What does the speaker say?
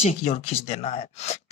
की ओर खींच देना है।